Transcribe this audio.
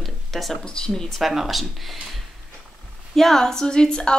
Deshalb musste ich mir die zweimal waschen. Ja, so sieht's aus.